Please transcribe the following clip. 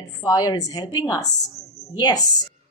Fire is helping us. Yes.